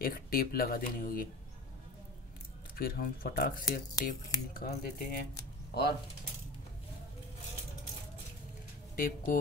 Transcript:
एक टेप लगा देनी होगी। फिर हम फटाक से टेप निकाल देते हैं और टेप को।